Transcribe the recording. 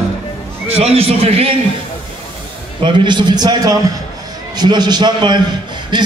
Ich soll nicht so viel reden, weil wir nicht so viel Zeit haben. Ich will euch nicht langweilen.